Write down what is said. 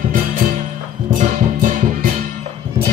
(no speech)